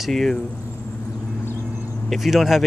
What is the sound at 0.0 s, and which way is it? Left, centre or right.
Speech, centre.